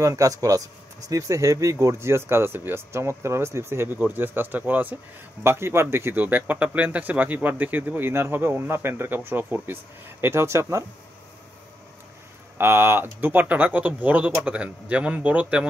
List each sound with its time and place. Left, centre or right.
0.0 s speech: right
10.2 s speech: right
12.5 s speech: right